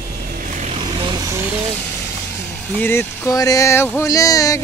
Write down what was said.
মন পুড়ে পীড়িত করে ভুলে।